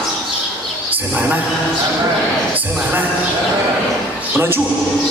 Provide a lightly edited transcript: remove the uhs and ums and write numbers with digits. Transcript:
Sema amen. Sema amen. Unajua.